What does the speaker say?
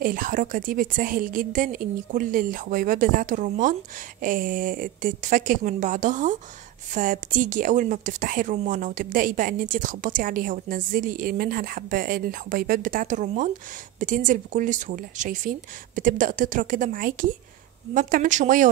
الحركة دي بتسهل جدا ان كل الحبيبات بتاعة الرمان تتفكك من بعضها، فبتيجي أول ما بتفتحي الرمانة وتبدأي بقى ان انتي تخبطي عليها وتنزلي منها الحبيبات بتاعة الرمان، بتنزل بكل سهولة. شايفين؟ بتبدأ تطرى كده معاكي، ما بتعملش مية.